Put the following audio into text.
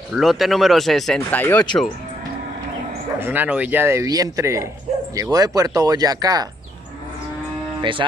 Lote número 68. Es una novilla de vientre. Llegó de Puerto Boyacá. Pesa.